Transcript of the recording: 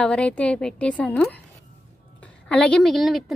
Flower అయితే పెట్టేశాను. అలాగే మిగిలిన విత్తనాలు.